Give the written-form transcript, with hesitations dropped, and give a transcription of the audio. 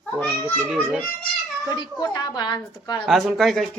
पोरांनी घेतले लेझर. कडी कोट आबाळ आलं होतं काळा. अजून काय काय?